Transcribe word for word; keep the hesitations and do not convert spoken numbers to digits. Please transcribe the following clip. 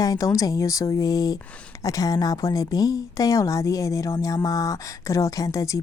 သုံးကြိမ်ရွတ်ဆို၍ အခမ်းအနားဖွင့်လှစ်ပြီး တက်ရောက်လာသည့်ဧည့်သည်တော်များမှ ကြော်ခံသက်ကြီး။